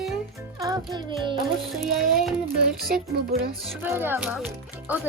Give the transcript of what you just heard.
Aferin. Ama suya yayını bölsek mi burası? Böyle ama. O da.